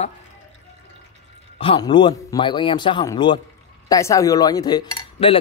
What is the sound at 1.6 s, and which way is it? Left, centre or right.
Cutlery, centre.